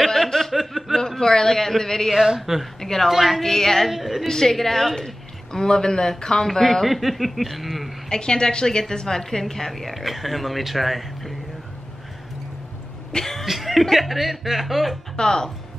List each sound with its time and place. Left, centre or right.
0.0 s chuckle: centre
1.0 s a woman's voice: centre
2.1 s speech: centre
2.8 s a woman's voice: centre
3.1 s a woman's voice: centre
3.4 s a woman's voice: centre
3.9 s a woman's voice: centre
4.3 s a woman's voice: centre
8.1 s a woman's voice: left; by 11.3 s centre
13.1 s a woman's voice: centre
15.1 s a woman's voice: centre